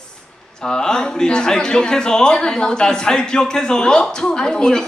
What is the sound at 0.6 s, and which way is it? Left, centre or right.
Speech, centre.